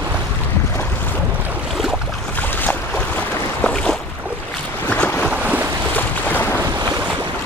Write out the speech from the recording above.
(no speech)